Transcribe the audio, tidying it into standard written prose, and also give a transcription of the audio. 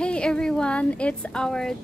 Hey everyone, it's our